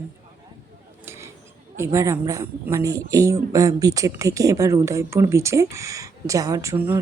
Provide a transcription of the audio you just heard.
এবার আমরা মানে এই বিচের থেকে এবার উদয়পুর বিচে যাওয়ার জন্য।